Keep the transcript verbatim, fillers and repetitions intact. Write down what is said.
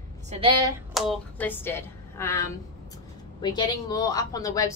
So they're all listed. Um, we're getting more up on the website.